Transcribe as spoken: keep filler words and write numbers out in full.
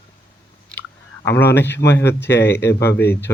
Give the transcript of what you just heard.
আমরা অনেক সময় হচ্ছে এভাবে।